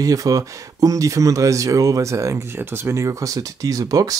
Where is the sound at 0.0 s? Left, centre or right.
Right.